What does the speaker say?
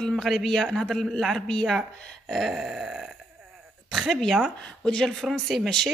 المغربية، نهضر العربية très bien، و déjà ال français ماشي.